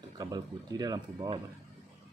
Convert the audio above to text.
Kabel putih dia lampu bawah, bah.